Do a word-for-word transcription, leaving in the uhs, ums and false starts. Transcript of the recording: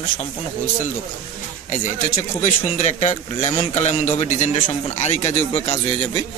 সম্পূর্ণ হোলসেল দোকান। এই যে এটা হচ্ছে খুবই সুন্দর একটা লেমন কালারের মধ্যে হবে ডিজাইনটা, সম্পূর্ণ আরি কাজের উপর কাজ হয়ে যাবে।